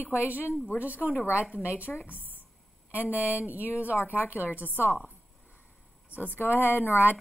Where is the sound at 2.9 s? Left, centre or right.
Right.